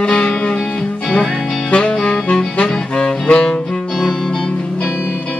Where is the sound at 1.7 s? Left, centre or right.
Left.